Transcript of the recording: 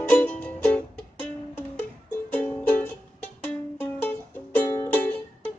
(no speech)